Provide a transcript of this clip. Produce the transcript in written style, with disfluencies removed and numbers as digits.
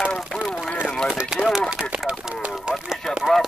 Был уверен в этой девушке, как бы, в отличие от вас.